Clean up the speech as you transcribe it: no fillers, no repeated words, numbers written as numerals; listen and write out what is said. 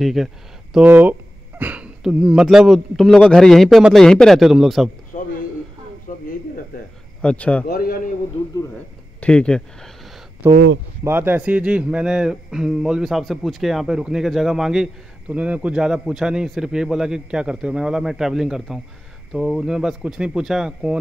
ठीक है, तो मतलब तुम लोग का घर यहीं पे, मतलब यहीं पे रहते हो तुम लोग सब? सब यहीं पे रहते हैं। अच्छा। घर यानी वो दूर दूर है। ठीक है, तो बात ऐसी है जी, मैंने मौलवी साहब से पूछ के यहाँ पे रुकने की जगह मांगी तो उन्होंने कुछ ज़्यादा पूछा नहीं, सिर्फ यही बोला कि क्या करते हो। मैं बोला मैं ट्रैवलिंग करता हूँ, तो उन्होंने बस कुछ नहीं पूछा कौन।